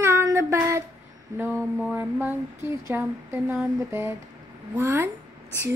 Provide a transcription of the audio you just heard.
On the bed. No more monkeys jumping on the bed. 1, 2.